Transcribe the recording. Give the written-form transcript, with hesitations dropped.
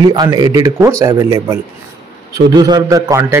Unaided course available. So those are the contact.